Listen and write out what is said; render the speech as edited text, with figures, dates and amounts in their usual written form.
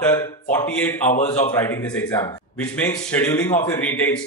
48 hours of writing this exam, which makes scheduling of your retakes